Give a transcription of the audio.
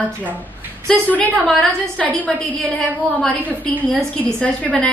किया हो। So student, हमारा जो स्टडी मटेरियल है वो हमारी 15 इयर्स की रिसर्च पे बनाया।